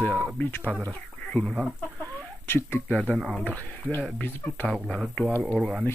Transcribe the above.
İç pazara sunulan çiftliklerden aldık ve biz bu tavukları doğal organik.